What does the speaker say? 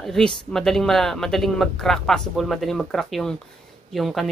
Risk, madaling mag-crack, possible madaling mag-crack yung